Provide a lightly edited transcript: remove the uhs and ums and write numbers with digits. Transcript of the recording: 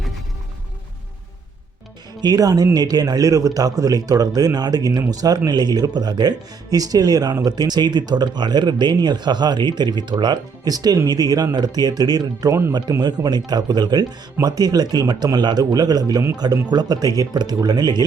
ஈரானின் நேற்றைய நள்ளிரவு தாக்குதலை தொடர்ந்து நாடு இன்னும் உசார் நிலையில் இருப்பதாக இஸ்ரேலிய இராணுவத்தின் செய்தி தொடர்பாளர் டேனியல் ஹகாரி தெரிவித்துள்ளார். இஸ்ரேல் மீது ஈரான் நடத்திய திடீர் ட்ரோன் மற்றும் ஏவுகணை தாக்குதல்கள் மத்திய கிழக்கில் மட்டுமல்லாது உலகளவிலும் கடும் குழப்பத்தை ஏற்படுத்தியுள்ள நிலையில்